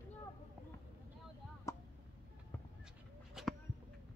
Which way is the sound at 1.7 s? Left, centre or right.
Centre.